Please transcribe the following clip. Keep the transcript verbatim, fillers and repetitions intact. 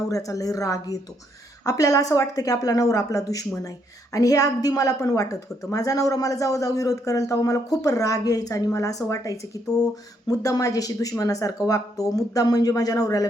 नवऱ्याचा लय राग येतो. आपल्याला असं वाटतं की आपला नवरा आपला दुश्मन आहे आणि हे अगदी मला पण वाटत होतं. माझा नवरा मला जाऊ जाऊ विरोध करेल तेव्हा मला खूप राग यायचा आणि मला असं वाटायचं की तो मुद्दाम माझ्याशी दुश्मनासारखं वागतो, मुद्दाम म्हणजे माझ्या नवऱ्याला.